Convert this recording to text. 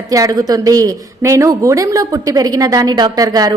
సత్య అడుగుతుంది. నేను గూడెంలో పుట్టి పెరిగిన దాన్ని డాక్టర్ గారు.